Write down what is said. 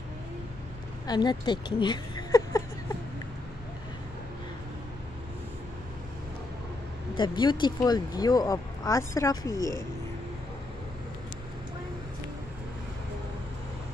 I'm not taking it. The beautiful view of Achrafieh.